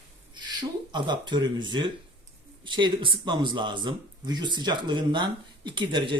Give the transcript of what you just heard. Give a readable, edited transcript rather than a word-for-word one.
Şu adaptörümüzü şeyde ısıtmamız lazım. Vücut sıcaklığından 2 derece.